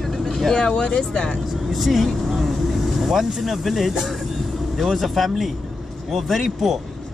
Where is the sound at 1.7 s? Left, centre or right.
Centre.